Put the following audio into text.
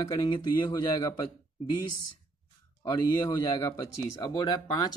करेंगे तो ये हो जाएगा 20 और ये हो जाएगा 25। अब बोल रहा है 5।